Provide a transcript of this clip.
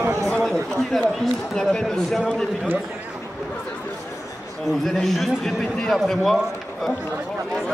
De quitter la piste, qu'on appelle le serment des pilotes. Vous allez juste répéter après moi.